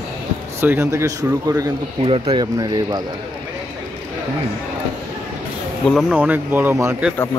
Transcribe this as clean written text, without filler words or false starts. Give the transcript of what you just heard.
So এখান থেকে শুরু করে কিন্তু পুরাটাই আপনার এই বাজার। বললাম না অনেক বড় মার্কেট। আপনার।